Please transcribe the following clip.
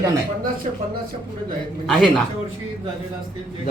नाही? 50च्या पुढे आहेत, म्हणजे आहे ना? मागच्या वर्षी झालेलं असतील जे.